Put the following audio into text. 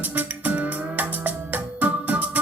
(no speech)